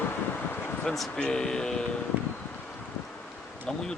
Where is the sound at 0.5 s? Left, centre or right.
Left.